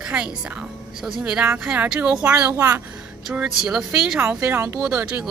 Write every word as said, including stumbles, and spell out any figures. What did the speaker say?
看一下啊，小青给大家看一下这个花的话，就是起了非常非常多的这个。